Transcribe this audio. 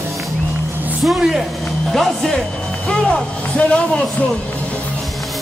Suriye, Gazze, Irak selam olsun.